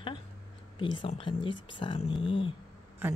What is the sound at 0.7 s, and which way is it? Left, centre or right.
Speech, left.